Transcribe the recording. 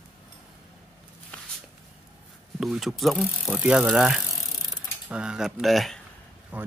Đùi trục rỗng của Tiagra và gạt đề.